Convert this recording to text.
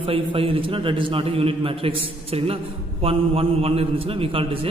5 5 இருந்துச்சுன்னா that is not a unit matrix, சரிங்களா? 1 1 1 இருந்துச்சுன்னா we call it is.